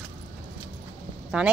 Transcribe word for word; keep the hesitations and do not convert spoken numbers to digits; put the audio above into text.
It's on.